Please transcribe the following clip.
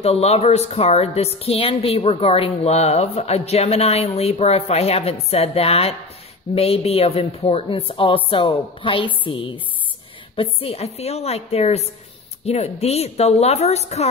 The Lover's card, this can be regarding love. A Gemini and Libra, if I haven't said that, may be of importance. Also Pisces. But see, I feel like there's, you know, the Lover's card.